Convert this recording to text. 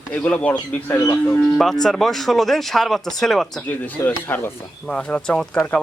এগুলো বড় বিগ সাইজের বাচ্চা হবে। বাচ্চার বয়স 16 দিন, ষাঁড় বাচ্চা, ছেলে বাচ্চা। জি জি, ষাঁড় বাচ্চা। মাশাআল্লাহ, চমৎকার।